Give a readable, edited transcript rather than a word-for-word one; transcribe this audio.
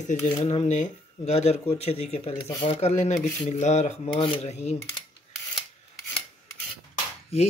इसे जो है हमने गाजर को अच्छे तरीके पहले सफ़ा कर लेना है। बिस्मिल्लाहिर्रहमानिर्रहीम। ये।